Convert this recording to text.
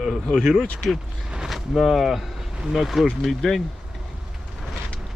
Огірочки на кожний день.